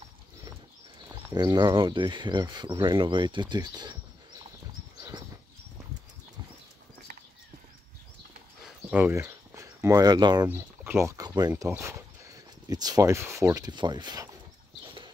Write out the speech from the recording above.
And now they have renovated it. Oh yeah, my alarm clock went off. It's 5:45.